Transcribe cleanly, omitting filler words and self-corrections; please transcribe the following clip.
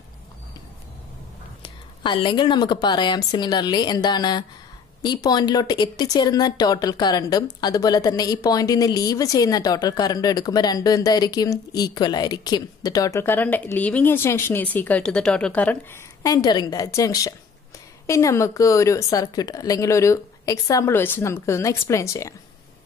അല്ലെങ്കിൽ നമുക്ക് പറയാം സിമിലർലി എന്താണ്, ഈ പോയിന്റിലോട്ട് എത്തിച്ചേരുന്ന ടോട്ടൽ കറണ്ടും അതുപോലെ തന്നെ ഈ പോയിന്റിൽ നിന്ന് ലീവ് ചെയ്യുന്ന ടോട്ടൽ കറണ്ടും എടുക്കുമ്പോൾ രണ്ടും എന്തായിരിക്കും? ഈക്വൽ ആയിരിക്കും. The total current leaving a junction is equal to the total current entering the junction. ഇനി നമുക്ക് ഒരു സർക്യൂട്ട് അല്ലെങ്കിൽ ഒരു എക്സാമ്പിൾ വെച്ച് നമുക്കിതൊന്ന് എക്സ്പ്ലെയിൻ ചെയ്യാം.